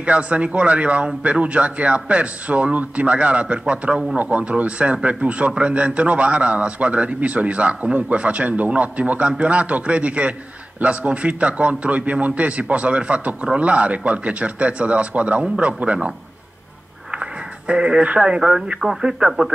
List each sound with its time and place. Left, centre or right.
0.0 s a man's voice: right
17.1 s a sound: right
18.3 s speech: centre
18.8 s speech: centre